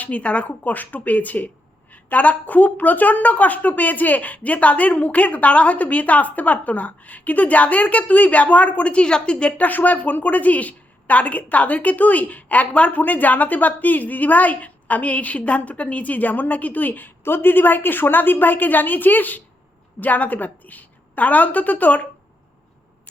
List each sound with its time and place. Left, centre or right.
0.0 s a woman's voice: left
9.6 s a woman's voice: left
17.2 s a woman's voice: left